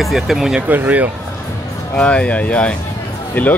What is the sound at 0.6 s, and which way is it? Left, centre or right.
Speech, right.